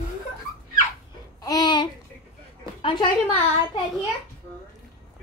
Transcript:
And I'm charging my iPad here.